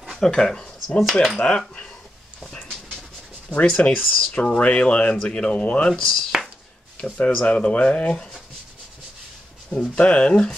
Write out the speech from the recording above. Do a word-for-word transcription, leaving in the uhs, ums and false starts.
Okay, so once we have that, erase any stray lines that you don't want. Get those out of the way. And then